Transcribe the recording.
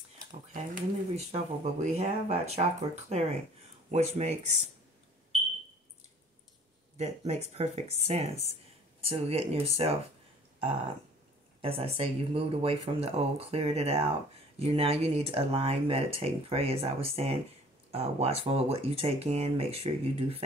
Okay, let me reshuffle. But we have our chakra clearing, which makes perfect sense to getting yourself, as I say, you've moved away from the old, cleared it out. You need to align, meditate, and pray. As I was saying, watchful of what you take in. Make sure you do.